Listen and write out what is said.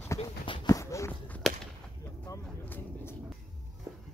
Fingers, roses, your thumb and your index.